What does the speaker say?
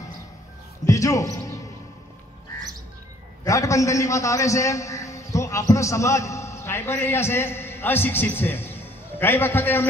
બીજું, ગઠબંધનની વાત આવે છે તો આપણો સમાજ ટ્રાઇબલ એરિયા છે, અશિક્ષિત છે. ગઈ વખતે અમે